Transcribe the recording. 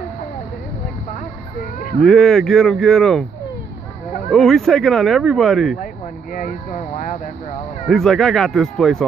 Like boxing. Yeah, get him, get him. Oh, he's taking on everybody. Light one, yeah, he's going wild after all of them. He's like, I got this place.